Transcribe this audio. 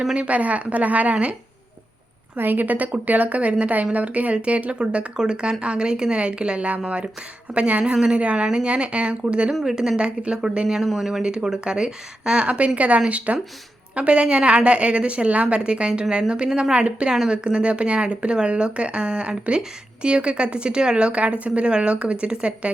മണി പലഹാരമാണ്. വൈകിട്ടത്തെ കുട്ടികളൊക്കെ വരുന്ന ടൈമിൽ അവർക്ക് ഹെൽത്തി ആയിട്ടുള്ള ഫുഡൊക്കെ കൊടുക്കാൻ ആഗ്രഹിക്കുന്നവരായിരിക്കുമല്ലോ എല്ലാ അമ്മമാരും. അപ്പം ഞാനും അങ്ങനെ ഒരാളാണ്. ഞാൻ കൂടുതലും വീട്ടിൽ നിന്ന് ഉണ്ടാക്കിയിട്ടുള്ള ഫുഡ് തന്നെയാണ് മോന് വേണ്ടിയിട്ട് കൊടുക്കാറ്. അപ്പോൾ എനിക്കതാണ് ഇഷ്ടം. അപ്പോൾ ഇതാ ഞാൻ അട ഏകദേശം എല്ലാം പരത്തി കഴിഞ്ഞിട്ടുണ്ടായിരുന്നു. പിന്നെ നമ്മൾ അടുപ്പിലാണ് വെക്കുന്നത്. അപ്പോൾ ഞാൻ അടുപ്പിൽ വെള്ളമൊക്കെ, അടുപ്പിൽ തീയൊക്കെ കത്തിച്ചിട്ട് വെള്ളമൊക്കെ അടച്ചമ്പിൽ വെള്ളമൊക്കെ വെച്ചിട്ട് സെറ്റാക്കി.